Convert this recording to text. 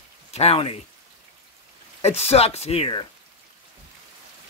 County. It sucks here.